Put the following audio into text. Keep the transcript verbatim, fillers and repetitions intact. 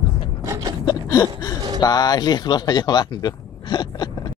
ตายเรียกรถพยาบาลดู